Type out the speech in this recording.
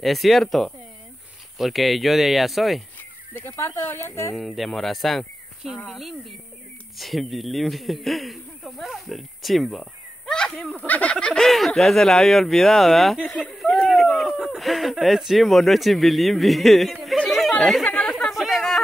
¿Es cierto? Sí. Porque yo de allá soy. ¿De qué parte de Oriente? De Morazán. Chimbilimbi. Chimbilimbi. Del Chimbo. Chimbo. Ya se la había olvidado, ¿verdad? Es Chimbo, no es Chimbilimbi. Chimbo le dicen a los tambos de gas.